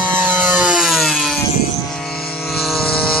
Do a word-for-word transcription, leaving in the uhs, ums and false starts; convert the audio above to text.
(no speech)